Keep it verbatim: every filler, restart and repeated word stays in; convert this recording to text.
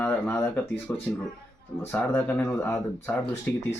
నా దాకా తీసుకొచ్చిండ్రు. సార్ దాకా నేను ఆ సార్ దృష్టికి తీసుకు.